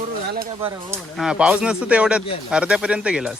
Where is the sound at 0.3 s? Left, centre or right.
Right.